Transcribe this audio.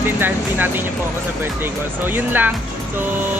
Din dahil binati niyo po ako sa birthday ko. So yun lang. So